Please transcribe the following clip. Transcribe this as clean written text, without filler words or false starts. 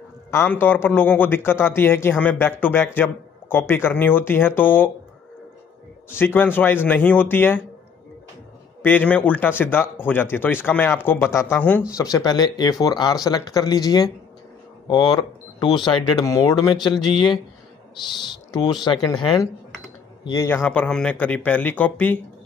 आमतौर पर लोगों को दिक्कत आती है कि हमें back to back जब कॉपी करनी होती है तो सीक्वेंस वाइज नहीं होती है, पेज में उल्टा सीधा हो जाती है। तो इसका मैं आपको बताता हूँ। सबसे पहले A4R select कर लीजिए और two sided mode में चल जाइए, to second hand. ये यहाँ पर हमने करी पहली कॉपी।